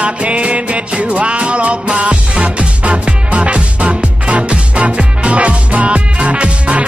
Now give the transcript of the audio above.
I can't get you out of my.